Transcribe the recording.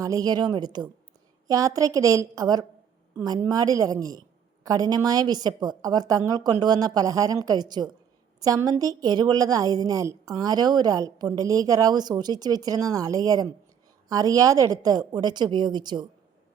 നാളികേരവുമെടുത്തു. യാത്രയ്ക്കിടയിൽ അവർ മൻമാഡിലിറങ്ങി. കഠിനമായ വിശപ്പ്. അവർ തങ്ങൾ കൊണ്ടുവന്ന പലഹാരം കഴിച്ചു. ചമ്മന്തി എരിവുള്ളതായതിനാൽ ആരോ ഒരാൾ പുണ്ഡലീകറാവു സൂക്ഷിച്ചുവെച്ചിരുന്ന നാളികേരം അറിയാതെടുത്ത് ഉടച്ചുപയോഗിച്ചു.